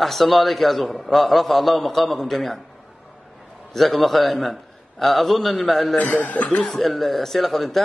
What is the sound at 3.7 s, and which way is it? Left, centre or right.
Speech, centre.